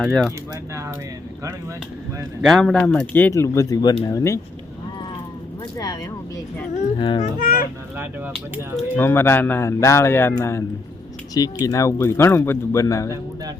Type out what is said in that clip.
જો. બનાવે ને ઘણી વસ્તુ બને. ગામડામાં કેટલું બધું બનાવે નહીં? હા, મજા આવે હું બે ચાર. હા. મમરાના લાડવા બનાવે. મમરાના ને ડાળિયાના ને ચીકી ને આવું બધું ઘણું બધું બનાવે. ઉડાડ.